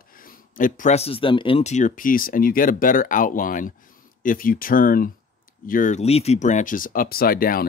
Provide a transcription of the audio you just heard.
It presses them into your piece and you get a better outline if you turn your leafy branches upside down.